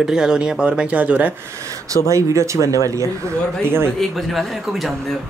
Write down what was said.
Battery charge होनी है, power bank charge हो रहा है। सो भाई वीडियो अच्छी बनने वाली है। बिल्कुल, और भाई ठीक है भाई, 1 बजने वाले हैं, मेरे को भी जान दे।